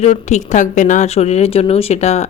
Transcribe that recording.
ঠিক থাকবে না, আর শরীরের জন্যও সেটা।